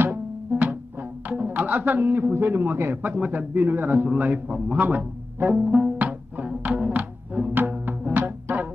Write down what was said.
Al-Hasan ni Fuseni mɔkɛ Fatumata binu ya Rasulullahi fa Muhammad.